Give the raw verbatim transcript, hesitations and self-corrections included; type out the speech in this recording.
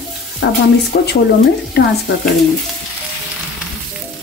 अब हम इसको छोलों में ट्रांसफ़र करेंगे।